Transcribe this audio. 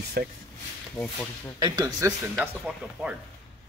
146. 146. And consistent. That's the fucked up part.